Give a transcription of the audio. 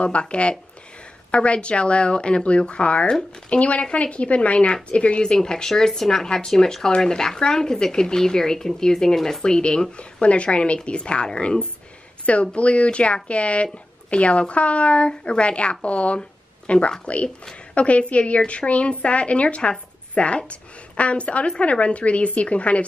Bucket, a red Jello, and a blue car. And you want to kind of keep in mind that if you're using pictures to not have too much color in the background, because it could be very confusing and misleading when they're trying to make these patterns. So blue jacket, a yellow car, a red apple, and broccoli. Okay, so you have your train set and your test set. So I'll just kind of run through these so you can kind of